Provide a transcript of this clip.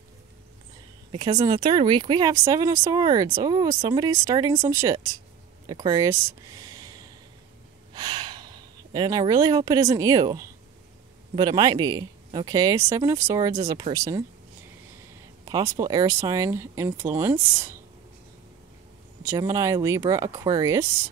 Because in the third week, we have Seven of Swords. Oh, somebody's starting some shit, Aquarius. And I really hope it isn't you. But it might be. Okay, Seven of Swords is a person. Possible air sign influence. Gemini, Libra, Aquarius.